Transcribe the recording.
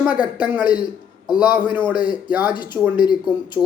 വിഷമഘട്ടങ്ങളിൽ അള്ളാഹുവിനോട് യാചിച്ചുകൊണ്ടിരിക്കും.